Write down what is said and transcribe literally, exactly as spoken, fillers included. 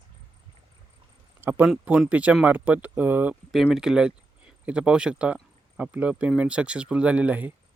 आपण फोनपेच्या मार्फत पेमेंट केलं आहे. इथं पाहू शकता, आपलं पेमेंट सक्सेसफुल झालेलं आहे.